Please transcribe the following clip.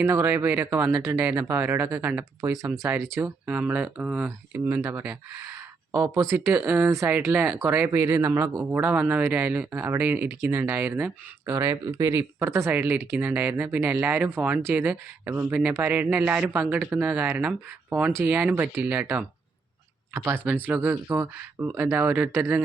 ഇന്ന് കുറേ പേരൊക്കെ വന്നിട്ടുണ്ടായിരുന്നു. അപ്പോൾ അവരോടൊക്കെ കണ്ടപ്പോൾ പോയി സംസാരിച്ചു. നമ്മൾ എന്താ പറയുക, ഓപ്പോസിറ്റ് സൈഡിലെ കുറേ പേര് നമ്മളെ കൂടെ വന്നവരായാലും അവിടെ ഇരിക്കുന്നുണ്ടായിരുന്നു. കുറേ പേര് ഇപ്പുറത്തെ സൈഡിൽ ഇരിക്കുന്നുണ്ടായിരുന്നു. പിന്നെ എല്ലാവരും ഫോൺ ചെയ്ത്, പിന്നെ പരേഡിന് എല്ലാവരും പങ്കെടുക്കുന്നത് കാരണം ഫോൺ ചെയ്യാനും പറ്റില്ല കേട്ടോ. അപ്പോൾ ഹസ്ബൻഡ്സിലൊക്കെ എന്താ ഓരോരുത്തരും.